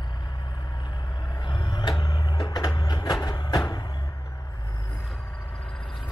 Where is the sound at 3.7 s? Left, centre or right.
Left.